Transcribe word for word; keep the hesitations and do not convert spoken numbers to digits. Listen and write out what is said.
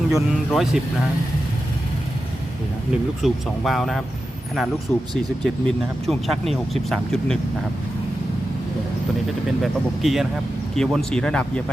ยนต์ ร้อยสิบ นะฮะ นี่นะหนึ่งลูกสูบ สอง วาล์วนะครับ ขนาดลูกสูบ สี่สิบเจ็ด มิลนะครับ ช่วงชักนี่ หกสิบสามจุดหนึ่ง นะครับ นี่นะตัวนี้ก็จะเป็นแบบระบบเกียร์นะครับ เกียร์วนสี่ระดับเหยียบ